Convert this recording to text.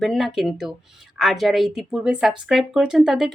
না কিন্তু। আর যারা ইতিপূর্বে সাবস্ক্রাইব করেছেন তাদেরকে।